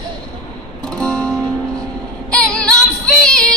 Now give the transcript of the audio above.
And I'm feeling.